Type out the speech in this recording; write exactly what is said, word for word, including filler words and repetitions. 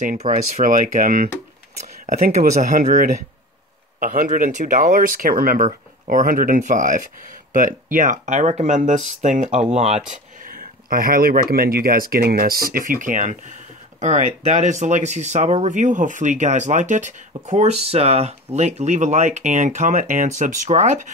Price for like, um, I think it was a hundred, a hundred and two dollars, can't remember, or a hundred and five. But yeah, I recommend this thing a lot. I highly recommend you guys getting this if you can. Alright, that is the Legacy Sabo review. Hopefully you guys liked it. Of course, uh, leave a like and comment and subscribe.